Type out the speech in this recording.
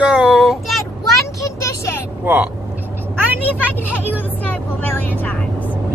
Go! Dad, one condition. What? Only if I can hit you with a snowball a million times.